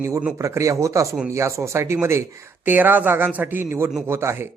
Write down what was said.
निवडणूक प्रक्रिया होत असून या सोसायटीमध्ये 13 जागांसाठी निवडणूक होत आहे.